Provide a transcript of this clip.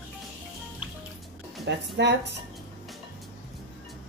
That's that.